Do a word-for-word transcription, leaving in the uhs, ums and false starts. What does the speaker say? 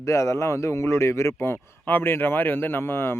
அதெல்லாம் வந்து உங்களுடைய விருப்பம் அப்படின்ற மாதிரி வந்து நம்ம.